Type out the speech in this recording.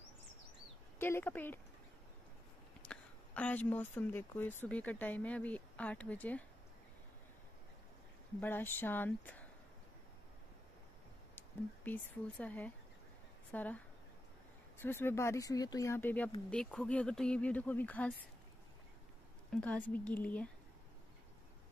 केले का पेड़। और आज मौसम देखो, ये सुबह का टाइम है, अभी 8 बजे, बड़ा शांत पीसफुल सा है सारा। सुबह सुबह बारिश हुई है तो यहाँ पे भी आप देखोगे अगर तो ये भी देखो अभी घास भी गीली है।